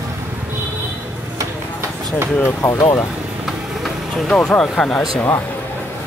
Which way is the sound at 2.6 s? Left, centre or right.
Left.